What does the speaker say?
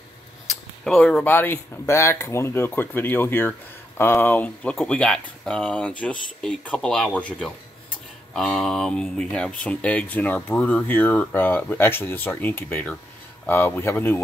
Hello everybody, I'm back. I want to do a quick video here. Look what we got just a couple hours ago. We have some eggs in our brooder here. Actually, this is our incubator. We have a new